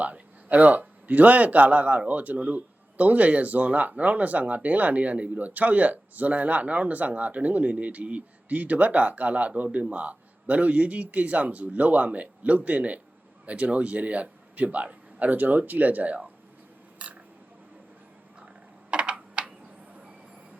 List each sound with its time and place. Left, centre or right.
0.0 s a man's voice: right
17.0 s a sound: right
18.9 s typing: right